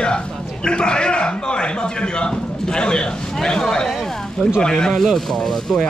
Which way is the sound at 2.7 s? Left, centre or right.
Left.